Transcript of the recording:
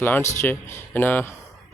Plants છે એના.